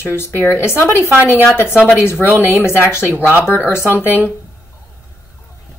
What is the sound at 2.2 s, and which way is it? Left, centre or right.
Speech, right.